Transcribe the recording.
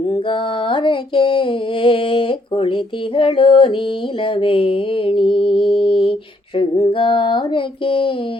ಶೃಂಗಾರಕ್ಕೆ ಕುಳಿತಿಹಳು Neelaveni, ಶೃಂಗಾರಕ್ಕೆ.